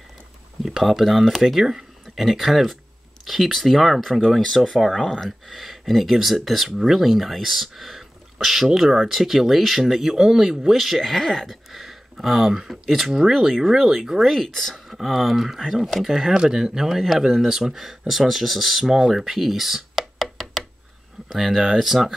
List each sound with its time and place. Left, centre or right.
0.7 s speech: centre
5.0 s speech: centre
5.5 s speech: centre
14.2 s speech: centre
14.7 s speech: centre
21.3 s speech: centre